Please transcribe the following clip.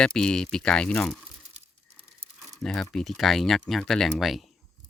แต่ปีกายพี่น้อง นะครับ ปีที่กายยักตะแหลงไว้